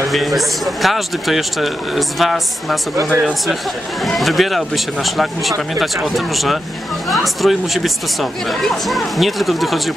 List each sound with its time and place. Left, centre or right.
0.1 s speech: centre
3.1 s speech: centre
4.0 s speech: centre